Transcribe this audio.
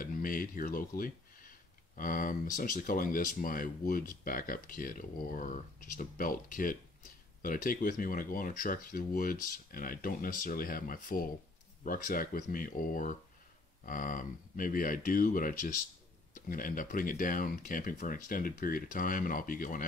And made here locally. I'm essentially calling this my woods backup kit, or just a belt kit that I take with me when I go on a trek through the woods and I don't necessarily have my full rucksack with me, or maybe I do, but I'm going to end up putting it down, camping for an extended period of time, and I'll be going